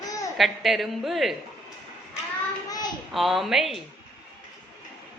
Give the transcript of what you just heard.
கட்டெறும்பு. ஆமை. ஆமை.